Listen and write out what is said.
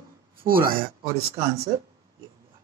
4 आया और इसका आंसर ये हो गया।